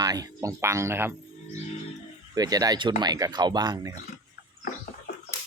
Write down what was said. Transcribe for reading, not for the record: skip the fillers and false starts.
ปังๆนะครับ เพื่อจะได้ชุดใหม่กับเขาบ้างนะครับ